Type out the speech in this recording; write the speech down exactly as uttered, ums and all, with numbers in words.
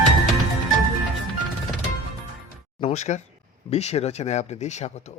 নমস্কার, বিশ্বের রচনায় আপনাদের স্বাগত।